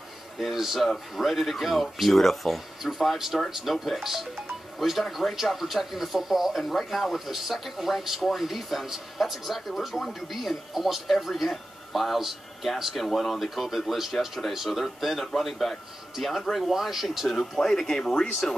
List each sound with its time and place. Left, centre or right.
0.4 s speech: centre
2.8 s speech: centre
17.4 s speech: centre